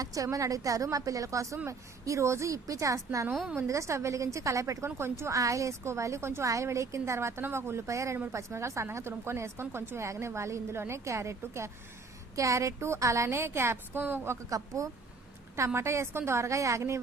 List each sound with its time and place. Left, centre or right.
0.0 s a woman's voice: right
4.9 s a woman's voice: right
14.5 s a woman's voice: right
15.5 s a woman's voice: right